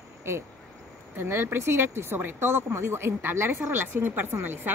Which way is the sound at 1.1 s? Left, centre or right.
Right.